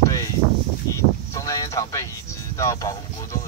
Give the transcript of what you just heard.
松山烟厂被移植到宝湖国中。